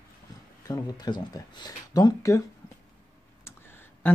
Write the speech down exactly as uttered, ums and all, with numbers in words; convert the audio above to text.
كن représenter. Donc.